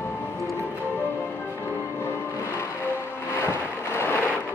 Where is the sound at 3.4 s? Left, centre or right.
Left.